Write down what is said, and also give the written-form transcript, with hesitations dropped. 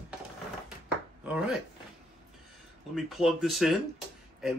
All right, let me plug this in and